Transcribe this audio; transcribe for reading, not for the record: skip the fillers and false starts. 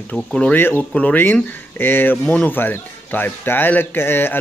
والكلورين monovalent. طيب تعالى.